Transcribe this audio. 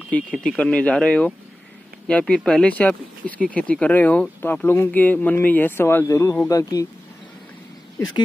की खेती करने जा रहे हो या फिर पहले से आप इसकी खेती कर रहे हो, तो आप लोगों के मन में यह सवाल ज़रूर होगा कि इसकी।